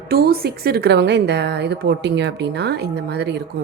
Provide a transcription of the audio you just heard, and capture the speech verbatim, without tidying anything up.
Two six இருக்கிறவங்க இந்த இது போட்டிங்க அப்படின்னா இந்த மாதிரி இருக்கும்.